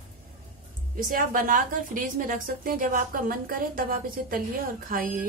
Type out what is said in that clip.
इसे आप बनाकर फ्रीज में रख सकते हैं, जब आपका मन करे तब आप इसे तलिए और खाइए।